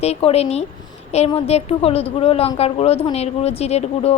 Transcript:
করে নিই। এর মধ্যে একটু হলুদ গুঁড়ো, লঙ্কার গুঁড়ো, ধনের গুঁড়ো, জিরের গুঁড়ো।